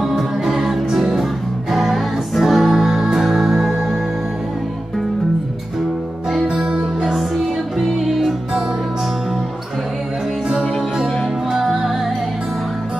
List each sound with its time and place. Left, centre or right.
0.0 s music: centre
6.4 s music: centre
7.2 s music: centre
11.6 s music: centre